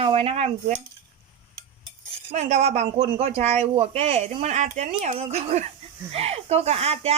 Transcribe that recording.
เอาไว้นะคะเพื่อน เหมือนกับว่าบางคนก็ใช้วัวแก่ถึงมันอาจจะเหนียวแล้ว ก็อาจจะ